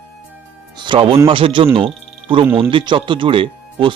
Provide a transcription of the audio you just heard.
শ্রাবণ মাসের জন্য পুরো মন্দির চত্বর জুড়ে।